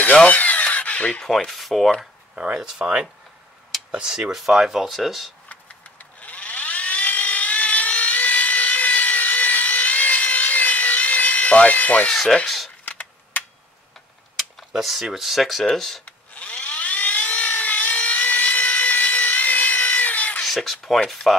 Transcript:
We go. 3.4. All right, that's fine. Let's see what 5 volts is. 5.6. Let's see what 6 is. 6.5.